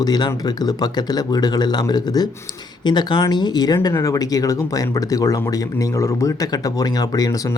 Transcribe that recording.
பகுதியெல்லாம் இருக்குது. பக்கத்தில் வீடுகள் எல்லாம் இருக்குது. இந்த காணியை இரண்டு நடவடிக்கைகளுக்கும் பயன்படுத்தி கொள்ள முடியும். நீங்கள் ஒரு வீட்டை கட்ட போகிறீங்க அப்படின்னு சொன்னால்.